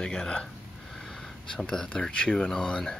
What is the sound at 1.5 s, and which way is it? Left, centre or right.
Speech, centre.